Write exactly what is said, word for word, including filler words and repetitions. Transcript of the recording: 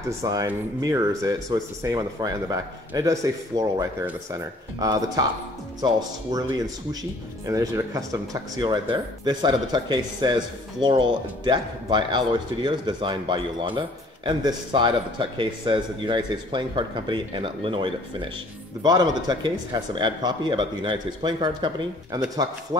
Design mirrors it, so it's the same on the front and the back. And it does say floral right there in the center. Uh, the top, it's all swirly and swooshy, and there's your custom tuck seal right there. This side of the tuck case says Floral Deck by Alloy Studios, designed by Yolanda. And this side of the tuck case says the United States Playing Card Company and Linoid finish. The bottom of the tuck case has some ad copy about the United States Playing Cards Company, and the tuck flap